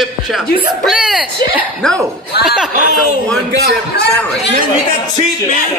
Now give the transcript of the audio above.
Challenge. You split it. No. It's a one chip challenge. Man, you got cheap, man.